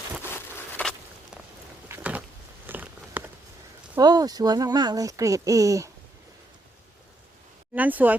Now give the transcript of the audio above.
โอ้สวยมาก ๆ เลยเกรด A นั้นสวย